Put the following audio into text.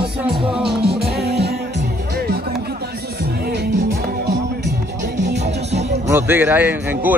Unos tigres ahí en Cuba.